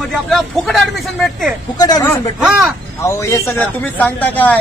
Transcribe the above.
मध्ये आपल्याला फुकट ॲडमिशन भेटते. फुकट ॲडमिशन भेटते? हा. अहो, हे सगळं तुम्हीच सांगता काय?